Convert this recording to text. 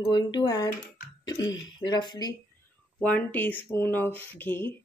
I'm going to add roughly 1 teaspoon of ghee.